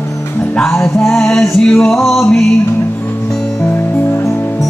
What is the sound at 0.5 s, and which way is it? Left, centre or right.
Music, centre.